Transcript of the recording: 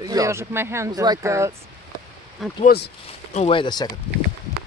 Jožek, my hand It was like hurts. It was. Oh, wait a second.